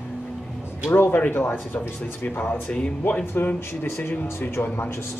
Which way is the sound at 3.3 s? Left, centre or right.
Left.